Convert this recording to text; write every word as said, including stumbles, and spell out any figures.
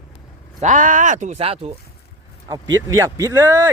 สาธุสาธุ เอาปิดเรียกปิดเลย